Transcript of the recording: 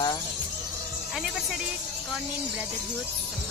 Anniversary Konin Brotherhood.